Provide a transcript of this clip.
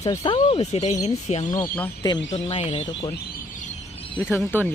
เช้าๆ ก็สิได้ยินเสียงนกเนาะ เต็มต้นไม้เลยทุกคน อยู่เทิงต้น